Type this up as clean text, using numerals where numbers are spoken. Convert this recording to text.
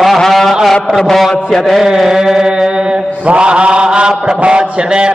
स्वाहा प्रभोत्स्यते। स्वाहा प्रभोत्स्यते।